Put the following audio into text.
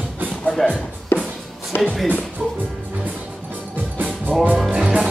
Okay, sneak peek. Oh.